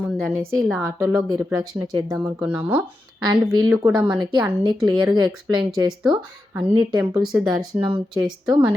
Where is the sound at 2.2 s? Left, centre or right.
Centre.